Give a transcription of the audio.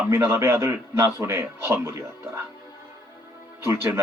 암미나답의 아들 나손의 헌물이었더라. 둘째